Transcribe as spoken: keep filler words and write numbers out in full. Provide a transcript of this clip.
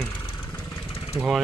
घुमाने।